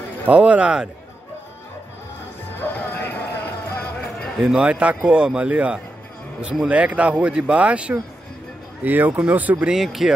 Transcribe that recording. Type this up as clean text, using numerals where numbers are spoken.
Olha o horário. E nós tá como ali, ó. Os moleques da rua de baixo e eu com meu sobrinho aqui,